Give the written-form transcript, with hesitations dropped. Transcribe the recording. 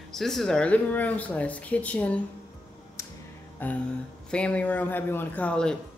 So this is our living room slash kitchen, family room, however you want to call it.